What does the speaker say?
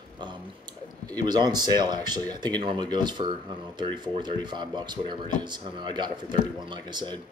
It was on sale, actually. I think it normally goes for, I don't know, 34, 35 bucks, whatever it is. I don't know. I got it for 31, like I said.